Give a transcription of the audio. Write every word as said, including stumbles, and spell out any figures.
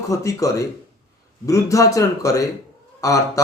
ক্ষতি করে, বিরুদ্ধাচরণ করে, আর।